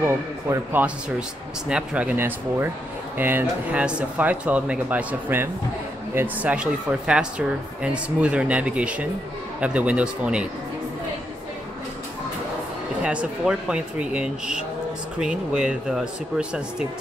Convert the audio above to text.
Core processor Snapdragon S4 and has a 512 megabytes of RAM. It's actually for faster and smoother navigation of the Windows Phone 8. It has a 4.3-inch screen with super sensitive